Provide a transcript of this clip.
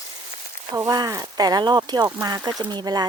เพราะว่าแต่ละรอบที่ออกมาก็จะมีเวลา